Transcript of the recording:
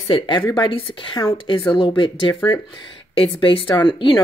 Said everybody's account is a little bit different. It's based on,